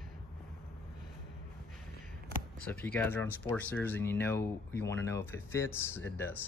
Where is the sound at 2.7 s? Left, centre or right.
Centre.